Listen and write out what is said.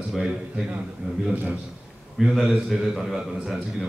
By thanking Milan Shams. मिलन दाईलाई धेरै धन्यवाद भन्न चाहन्छु किन।